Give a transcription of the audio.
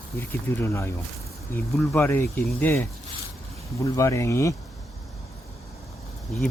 이렇게 늘어나요. 이 물바랭인데, 물바랭이. 이